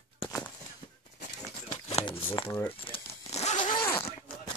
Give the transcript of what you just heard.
And zipper it.